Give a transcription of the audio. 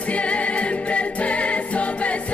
Siempre el peso.